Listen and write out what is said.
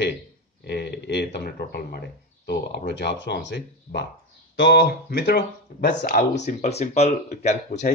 છે એ તમને ટોટલ મળે. તો આપણો જવાબ શું આવશે? 12. તો મિત્રો, બસ આવું સિમ્પલ સિમ્પલ ક્યારેક પૂછાય.